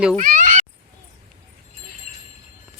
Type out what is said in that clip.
देऊ.